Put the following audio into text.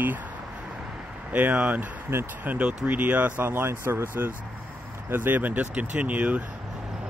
And Nintendo 3DS online services, as they have been discontinued.